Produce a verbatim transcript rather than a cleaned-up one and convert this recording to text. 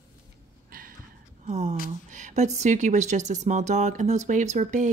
Oh, but Suki was just a small dog, and those waves were big.